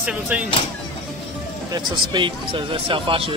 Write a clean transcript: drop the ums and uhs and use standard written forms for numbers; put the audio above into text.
17. That's her speed, so that's how fast she